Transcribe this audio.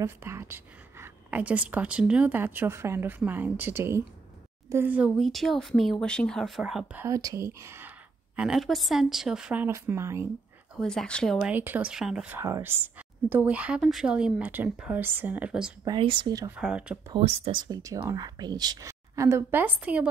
Of that. I just got to know that through a friend of mine today. This is a video of me wishing her for her birthday, and it was sent to a friend of mine who is actually a very close friend of hers. Though we haven't really met in person, it was very sweet of her to post this video on her page. And the best thing about